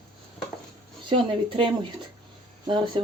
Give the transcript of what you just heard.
Все, не витримують. Зараз я.